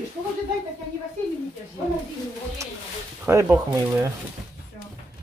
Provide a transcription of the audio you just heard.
Положи, дай Тетяні Васильівні, вона з'їла. Хай Бог милує.